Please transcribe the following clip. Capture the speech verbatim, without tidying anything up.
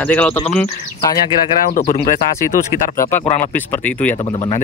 Nanti kalau teman-teman tanya kira-kira untuk burung prestasi itu sekitar berapa, kurang lebih seperti itu ya teman-teman. Nanti.